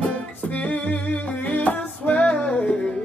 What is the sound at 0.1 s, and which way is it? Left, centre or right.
Music, left.